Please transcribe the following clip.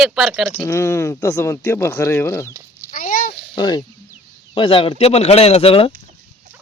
एक प्रकारची. तसं पण ते पण खरं आहे बरं. होय होय सागर, ते पण खरं आहे ना सगळं.